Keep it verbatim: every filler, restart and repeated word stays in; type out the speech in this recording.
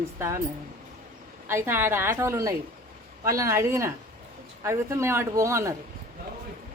ఇస్తా అన్నాను. అయితే ఆడ ఆటోలు ఉన్నాయి, వాళ్ళని అడిగిన, అడిగితే మేము అటు పోమన్నారు.